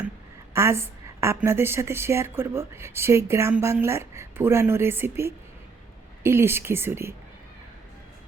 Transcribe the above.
আজ আপনাদের সাথে শেয়ার করব সেই গ্রাম বাংলার পুরানো রেসিপি ইলিশ খিচুড়ি।